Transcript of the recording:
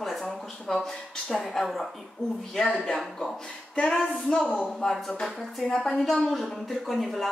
Polecam, on kosztował 4 euro i uwielbiam go. Teraz znowu bardzo perfekcyjna pani domu, żebym tylko nie wylała.